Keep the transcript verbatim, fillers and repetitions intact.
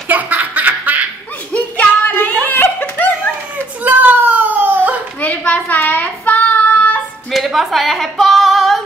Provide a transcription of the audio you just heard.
क्या हो रहा है? स्लो। मेरे पास आया है फास्ट। मेरे पास आया है पॉज।